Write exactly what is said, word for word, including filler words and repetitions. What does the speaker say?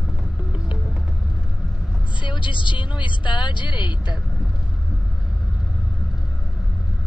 Seu destino está à direita.